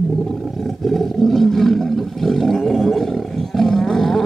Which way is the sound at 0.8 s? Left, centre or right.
Centre.